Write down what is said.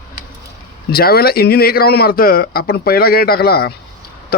ज्यावेळेला इंजिन एक राऊंड मारतं, आपण पहिला गेअर टाकला. तर.